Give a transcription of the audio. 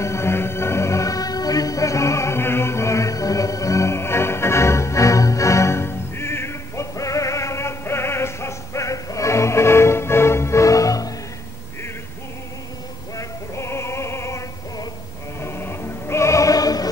Il potere a te s'aspetta, il tutto è pronto.